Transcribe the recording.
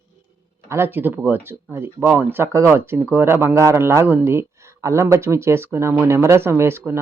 అలా చిదుపుకోవచ్చు. అది బాగుంది, చక్కగా వచ్చింది కూర, బంగారంలాగా ఉంది. అల్లం పచ్చిమిర్చి వేసుకున్నాము, నిమ్మరసం వేసుకున్నాము.